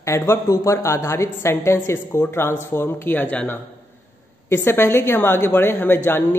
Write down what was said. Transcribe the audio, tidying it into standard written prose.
Adverb to पर आधारित sentences को ट्रांसफॉर्म किया जाना। इससे पहले कि हम आगे बढ़ें, हमें जाननी